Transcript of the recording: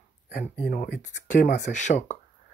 And, you know, it came as a shock.